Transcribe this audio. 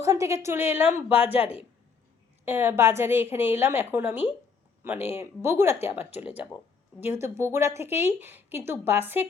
ওখান থেকে চলে এলাম বাজারে। বাজারে এখানে এলাম। এখন আমি মানে বগুড়াতে আবার চলে যাব, যেহেতু বগুড়া থেকেই কিন্তু বাসে।